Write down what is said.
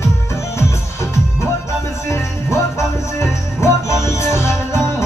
हो तन से, हो तन से, हो तन से लड़ जा।